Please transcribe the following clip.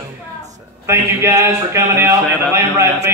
Thank you guys for coming out, and the Lambright.